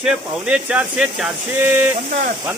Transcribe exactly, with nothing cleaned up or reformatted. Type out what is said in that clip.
पावणे चारशे, चारशे. पन्नास.